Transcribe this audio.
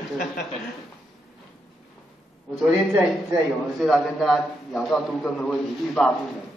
我昨天在永和社大跟大家聊到都更的问题，欲罢不能。